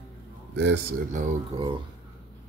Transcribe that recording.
That's a no-go.